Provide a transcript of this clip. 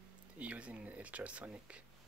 Using ultrasonic.